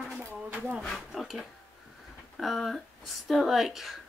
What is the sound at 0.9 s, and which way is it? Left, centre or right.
Speech, centre.